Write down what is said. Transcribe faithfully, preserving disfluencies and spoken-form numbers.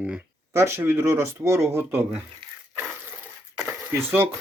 Перше відро раствору готове. Пісок.